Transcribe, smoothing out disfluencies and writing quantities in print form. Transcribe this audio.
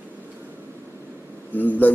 Lời.